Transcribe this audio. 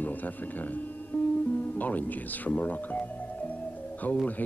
North Africa, oranges from Morocco, whole.